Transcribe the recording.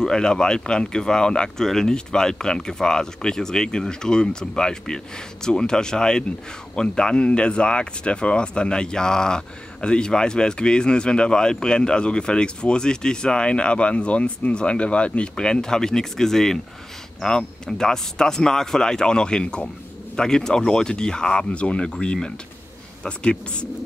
Aktueller Waldbrandgefahr und aktuelle Nicht-Waldbrandgefahr, also sprich es regnet in Strömen zum Beispiel, zu unterscheiden. Und dann der sagt der Förster, na ja, also ich weiß, wer es gewesen ist, wenn der Wald brennt, also gefälligst vorsichtig sein, aber ansonsten, solange der Wald nicht brennt, habe ich nichts gesehen. Ja, das mag vielleicht auch noch hinkommen. Da gibt's auch Leute, die haben so ein Agreement. Das gibt's.